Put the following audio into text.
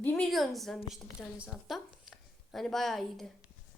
1 milyon izlenmişti bir tanesi hatta. Hani bayağı iyiydi.